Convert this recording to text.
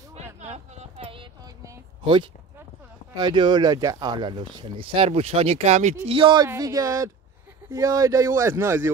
Hogy? De állandósan. Szervusz, Sanyikám, itt. Jaj, figyeld! Jaj, de jó, ez na, ez jó.